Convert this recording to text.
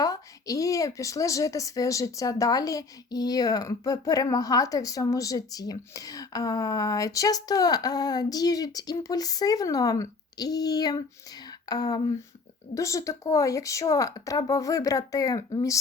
І пішли жити своє життя далі і перемагати в цьому житті. Часто діють імпульсивно і дуже тако, якщо треба вибрати між